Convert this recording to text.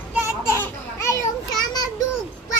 Tete, ayong sama.